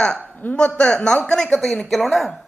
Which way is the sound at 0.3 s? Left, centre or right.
Left.